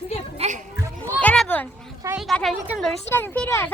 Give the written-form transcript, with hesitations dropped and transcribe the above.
여러분, 저희가 잠시 좀 놀 시간이 필요해서.